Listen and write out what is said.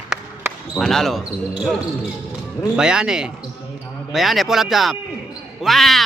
Manalo. Bayani. Bayani, pull up jump. Wow!